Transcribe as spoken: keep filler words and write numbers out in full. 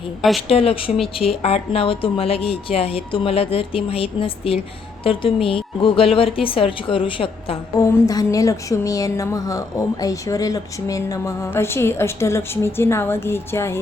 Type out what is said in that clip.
अष्टलक्ष्मीची आठ नावं तुम्हाला घ्यायची आहेत. तुम्हाला जर ती माहीत नसतील तर तुम्ही गुगलवरती सर्च करू शकता. ओम धान्यलक्ष्मी नमः, ओम ऐश्वर्यलक्ष्मी नमः अशी अष्टलक्ष्मीची नावं घ्यायची आहेत.